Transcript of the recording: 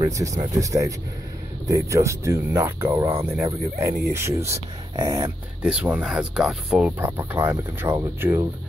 System at this stage. They just do not go wrong. They never give any issues. This one has got full proper climate control with dual.